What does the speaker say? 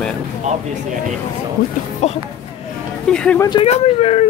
Man. Obviously, I hate myself. What the fuck? You got a bunch of gummy bears.